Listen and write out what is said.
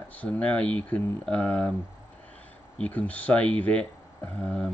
So now you can save it.